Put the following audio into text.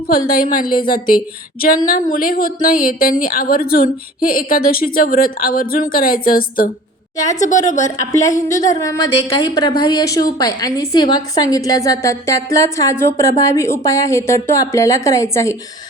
फलदायी मानले जाते. ज्यांना मुले होत नाहीये त्यांनी आवर्जून हे एकादशीचं व्रत आवर्जून करायचं असतं. त्याचबरोबर आपल्या हिंदू धर्मामध्ये काही प्रभावी असे उपाय आणि सेवा सांगितल्या जातात, त्यातलाच हा जो प्रभावी उपाय आहे तर तो आपल्याला करायचा आहे.